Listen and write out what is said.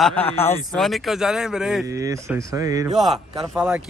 O Sonic eu já lembrei. Isso aí. E ó, quero falar aqui.